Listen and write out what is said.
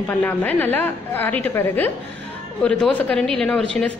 பண்ணாமல் நல்லா ஆறிட்ட பிறகு ஒரு தோசை கரண்டி இல்லைன்னா ஒரு சின்ன